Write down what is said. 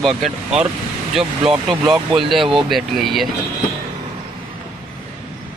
Bucket और जो block to block बोलते हैं वो बैठ गई है।